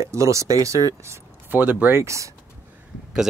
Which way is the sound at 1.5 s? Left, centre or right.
Right.